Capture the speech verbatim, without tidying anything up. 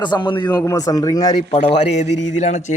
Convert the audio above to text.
സംബന്ധിച്ച് നോക്കുമ്പോൾ സെൻട്രിങ്ങാർ പടവാർ ഏത് രീതിയിലാണ്.